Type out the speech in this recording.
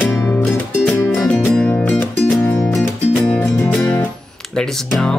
That is down.